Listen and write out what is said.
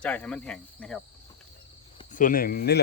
ใจให้มันแห้งนะครับ ส่วนหนึ่งใน